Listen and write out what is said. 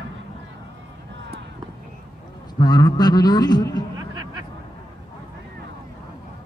Score on the delivery.